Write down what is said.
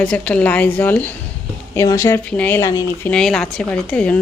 একটা লাইজল, এ মাসে আর ফিনাইল আনিনি, ফিনাইল আছে বাড়িতে, ওই জন্য।